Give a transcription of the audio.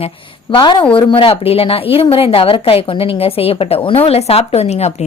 வாரம் ஒரு முறை அப்படி இல்லைன்னா இருமுறை இந்த அவரைக்காயை கொண்டு நீங்க செய்யப்பட்ட உணவுல சாப்பிட்டு வந்தீங்க அப்படின்னா.